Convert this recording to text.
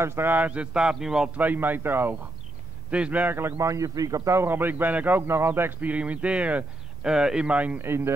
Luisteraars, het staat nu al 2 meter hoog. Het is werkelijk magnifiek. Op het ogenblik ben ik ook nog aan het experimenteren in de